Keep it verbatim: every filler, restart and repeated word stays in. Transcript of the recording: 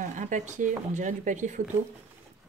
Un papier, on dirait du papier photo.